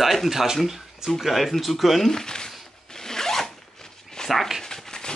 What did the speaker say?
Seitentaschen zugreifen zu können. Zack.